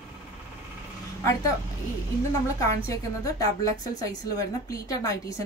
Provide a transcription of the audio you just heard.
അടുത്ത ഇന്ന് നമ്മൾ കാണിച്ചേക്കുന്നത് XXL സൈസിൽ വരുന്ന പ്ലീറ്റഡ് നൈറ്റീസിന്റെ.